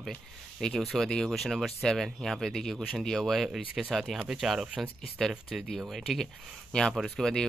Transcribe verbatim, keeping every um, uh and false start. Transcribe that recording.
पे देखिए उसके बाद देखिए question number seven, यहाँ पे देखिए क्वेश्चन दिया हुआ है और इसके साथ यहाँ पे चार ऑप्शंस इस तरफ से दिए हुए हैं, ठीक है। यहाँ पर उसके बाद देखिए।